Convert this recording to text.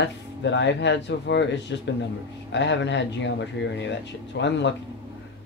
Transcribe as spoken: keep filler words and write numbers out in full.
That I've had so far, it's just been numbers. I haven't had geometry or any of that shit, so I'm lucky.